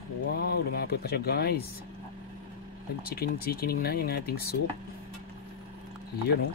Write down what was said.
Wow, lumapot na siya guys. Nag-chicken-chickening na yung ating soup. Yun oh.